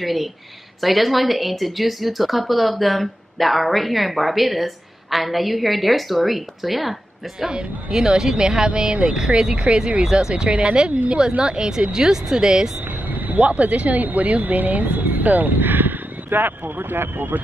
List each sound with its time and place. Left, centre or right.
0.0 s a woman's voice: centre
7.4 s speech: centre
10.0 s speech: centre
13.1 s vehicle: right
13.4 s speech: right